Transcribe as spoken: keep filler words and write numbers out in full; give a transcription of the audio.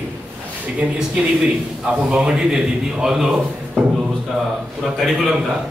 लेकिन इसकी डिग्री आपको गवर्नमेंट ही देती थी, ऑल्दो जो उसका पूरा करिकुलम था।